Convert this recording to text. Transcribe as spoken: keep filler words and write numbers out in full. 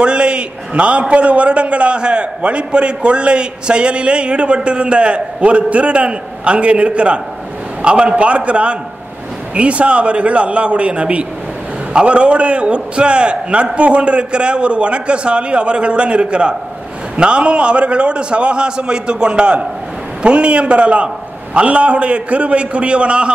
கொள்ளை நாற்பது வருடங்களாக வழிப்பறி கொள்ளை செயலிலே ஈடுபட்டிருந்த ஒரு திருடன் அங்கே நிற்கிறான். அவன் பார்க்கிறான், ஈசா அவர்கள் அல்லாஹுடைய நபி, அவரோடு உற்ற நட்பு கொண்டிருக்கிற ஒரு வணக்கசாலி அவர்களுடன் இருக்கிறார். நாமும் அவர்களோடு சவகாசம் வைத்துக் கொண்டால் புண்ணியம் பெறலாம், அல்லாஹுடைய கிருபைக்குரியவனாக.